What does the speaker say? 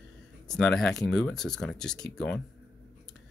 It's not a hacking movement, so it's going to just keep going.